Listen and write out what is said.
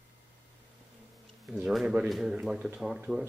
Is there anybody here who'd like to talk to us?